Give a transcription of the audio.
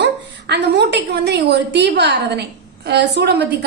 அந்த மூட்டைக்கு வந்து நீங்க ஒரு தீப ஆராதனை, சூடம்பத்தி.